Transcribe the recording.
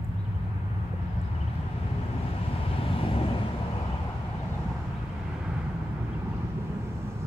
(no speech)